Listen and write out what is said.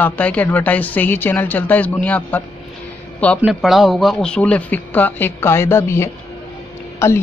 आता है कि एडवर्टाइज से ही चैनल चलता है इस बुनियाद पर। तो आपने पढ़ा होगा उसूल फ़िक़्ह का एक कायदा भी है, अल।